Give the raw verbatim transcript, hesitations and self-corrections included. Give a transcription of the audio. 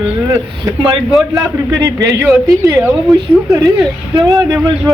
મારી દોઢ લાખ રૂપિયાની ભેંસો હતી બે, હવે હું શું કરી? જવા દે બસ.